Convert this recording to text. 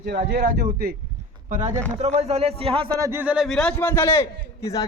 राजे राजे होते, पण राजा छत्रपती झाले, सिंहासनाधीश झाले, विराजमान झाले. ती जागा.